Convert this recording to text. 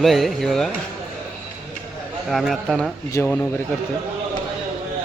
आहे हे बघा. तर आम्ही आत्ता ना जेवण वगैरे करतोय.